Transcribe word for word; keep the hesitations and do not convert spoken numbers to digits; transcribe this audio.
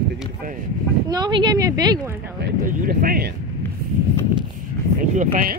Cause you the fan. No, he gave me a big one though. Cause you the fan. Ain't you a fan?